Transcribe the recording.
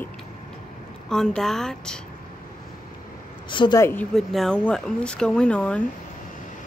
On that so that you would know what was going on.